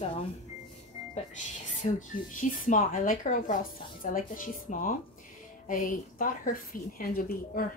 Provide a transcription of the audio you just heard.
But she is so cute. She's small. I like her overall size. I like that she's small. I thought her feet and hands would be, or